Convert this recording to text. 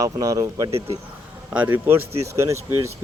Half an hour పట్టిద్ది. ఆ reports తీసుకొని స్పీడ్.